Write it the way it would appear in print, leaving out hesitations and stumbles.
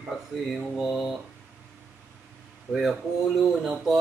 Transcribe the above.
حفيظا. ويقولون.